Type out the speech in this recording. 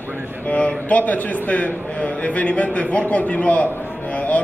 Toate aceste evenimente vor continua.